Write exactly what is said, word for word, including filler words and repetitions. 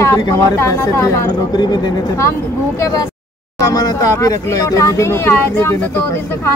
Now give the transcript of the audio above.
नौकरी के हमारे पैसे थे, हमें नौकरी में देने थे। हम भूखे बस सामान था, आप ही रख लो। ये मुझे नौकरी के लिए देने थे। दो दिन से।